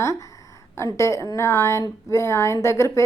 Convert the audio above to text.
అంటే ఆయన దగ్గర.